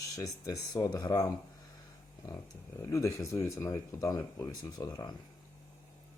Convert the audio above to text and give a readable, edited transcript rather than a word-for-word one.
600 грам. От. Люди хизуються навіть плодами по 800 грамів.